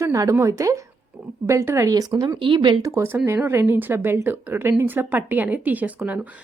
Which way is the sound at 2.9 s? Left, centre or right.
Right.